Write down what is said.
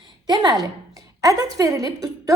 Deməli, ədəd verilib.